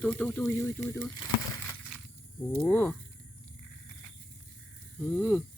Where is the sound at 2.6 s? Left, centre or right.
Centre.